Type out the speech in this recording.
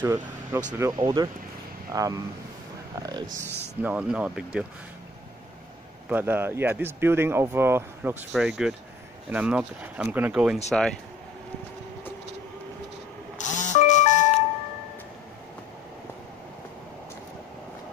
Looks a little older. It's not a big deal. But yeah, this building overall looks very good, and I'm gonna go inside.